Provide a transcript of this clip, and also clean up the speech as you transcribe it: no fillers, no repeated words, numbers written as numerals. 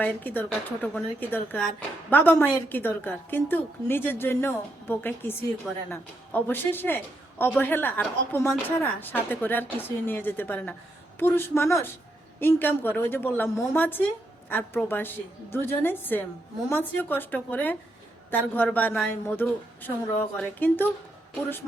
ভাইয়ের কি দরকার, ছোট বোনের কি দরকার, বাবা মায়ের কি দরকার, কিন্তু নিজের জন্য বোকা কিছুই করে না। অবশেষে অবহেলা আর অপমান ছাড়া সাথে করে আর কিছুই নিয়ে যেতে পারে না। পুরুষ মানুষ ইনকাম করে, ওই যে বললাম মৌমাছি আর প্রবাসী দুজনে সেম। মৌমাছিও কষ্ট করে তার ঘর বানায়, মধু সংগ্রহ করে, কিন্তু পুরুষ।